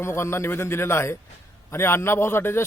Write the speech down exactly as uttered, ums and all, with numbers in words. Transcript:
प्रमुखांना निवेदन दिलेलं आहे आणि अण्णाभाऊ साठेच्या.